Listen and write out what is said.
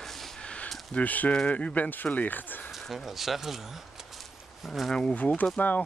Dus u bent verlicht. Ja, dat zeggen ze. Hoe voelt dat nou?